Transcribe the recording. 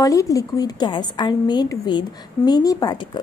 Solid, liquid, gas are made with many particles.